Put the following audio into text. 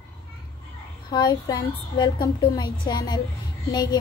Hi friends, welcome to my channel. இன்றைக்கி